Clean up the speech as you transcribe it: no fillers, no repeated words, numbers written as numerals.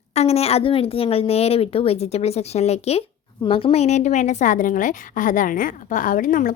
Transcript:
അങ്ങനെ അതും എടുത്ത് ഞങ്ങൾ നേരെ വിട്ടു വെജിറ്റബിൾ സെക്ഷനിലേക്ക്. ഉമ്മക്ക് മെയിനായിട്ട് വേണ്ട സാധനങ്ങൾ അതാണ്. അപ്പോൾ അവിടെ നമ്മൾ